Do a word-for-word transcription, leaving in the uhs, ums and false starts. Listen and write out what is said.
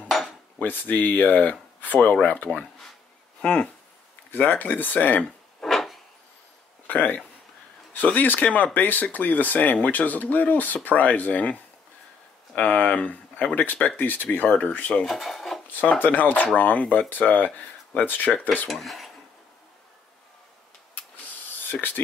With the uh, foil wrapped one. Hmm, exactly the same. Okay, so these came out basically the same, which is a little surprising. Um, I would expect these to be harder, so something else wrong, but uh, let's check this one. sixty.